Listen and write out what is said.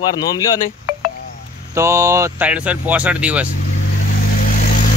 વાર નોમ લ્યો ને તો 365 દિવસ.